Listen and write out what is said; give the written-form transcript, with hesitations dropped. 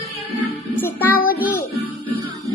Sitaudi.